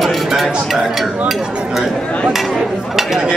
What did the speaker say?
Max Factor, right?